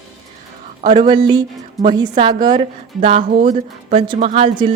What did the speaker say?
અરવલ્લી, મહીસાગર, દાહોદ, પંચમહાલ જિલ્લા.